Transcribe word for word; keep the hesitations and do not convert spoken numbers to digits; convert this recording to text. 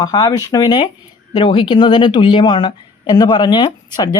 മഹാവിഷ്ണുവിനെ ദ്രോഹിക്കുന്നതിന് തുല്യമാണ് എന്ന് പറഞ്ഞ് സജ്ജ.